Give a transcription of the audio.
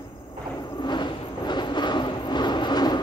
(no speech)